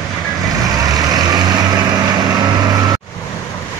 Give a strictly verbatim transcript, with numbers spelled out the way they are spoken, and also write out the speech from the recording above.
(no speech)